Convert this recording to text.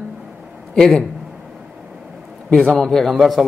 Edin. Bir zaman Peyğəmbər sallallahu